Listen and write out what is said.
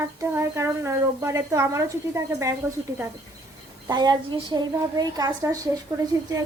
সারতে হয়, কারণ রোববারে তো আমারও ছুটি থাকে, ব্যাংকও ছুটি থাকে। তাই আজকে সেইভাবেই কাজটা শেষ করেছি যে।